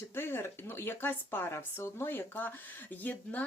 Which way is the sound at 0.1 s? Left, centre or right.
Left.